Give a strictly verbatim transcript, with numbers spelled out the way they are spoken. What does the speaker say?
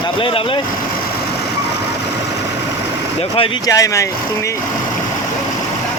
ดับเลยดับเลย เดี๋ยวค่อยวิจัยใหม่พรุ่งนี้